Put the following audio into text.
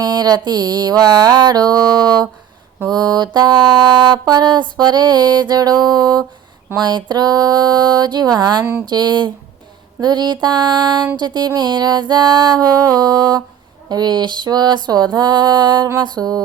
रती वाढो, भूता परस्परे जडो, मैत्र जीवांचे दुरितांचे तिमिर जाहो, विश्व स्वधर्म.